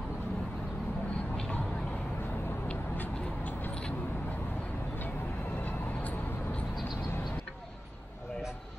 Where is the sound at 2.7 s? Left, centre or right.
Left.